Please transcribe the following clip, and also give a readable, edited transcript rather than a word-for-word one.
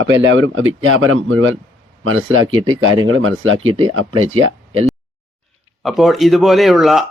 അപ്പോൾ എല്ലാവരും ആ വിജ്ഞാപനം മുഴുവൻ മനസ്സിലാക്കിയിട്ട്, കാര്യങ്ങൾ മനസ്സിലാക്കിയിട്ട് അപ്ലൈ ചെയ്യുക. അപ്പോൾ ഇതുപോലെയുള്ള